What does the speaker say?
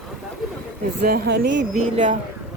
Взагалі біля.